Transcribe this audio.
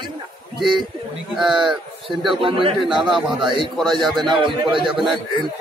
যে সেন্ট্রাল গভর্নমেন্টের নানা বাধা, এই করা যাবে না, ওই করা যাবে না, ড্রেন।